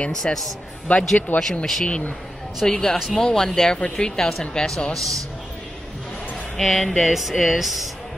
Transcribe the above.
Says budget washing machine. So you got a small one there for 3,000 pesos. And this is